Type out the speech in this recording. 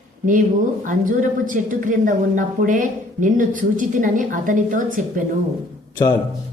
నీవు అంజూరపు చెట్టు క్రింద ఉన్నప్పుడే నిన్ను చూచితినని అతనితో చెప్పెను. చాలు.